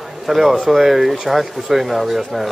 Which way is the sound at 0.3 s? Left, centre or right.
Centre.